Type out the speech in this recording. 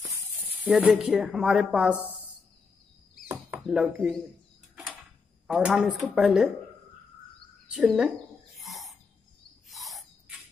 ये देखिए हमारे पास लौकी है और हम इसको पहले छील लें।